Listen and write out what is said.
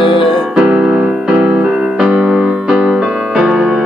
(no speech)